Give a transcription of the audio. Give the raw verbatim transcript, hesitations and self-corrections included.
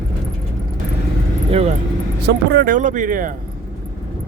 हे बघा, संपूर्ण डेव्हलप एरिया.